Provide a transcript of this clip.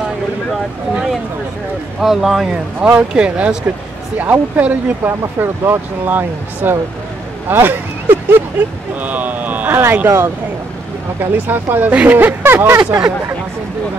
Lion, but lion for sure. Oh, lion. Okay, that's good. See, I will pet you, but I'm afraid of dogs and lions. So, I like dogs. Okay, at least high five. That's good. Awesome. I can do that.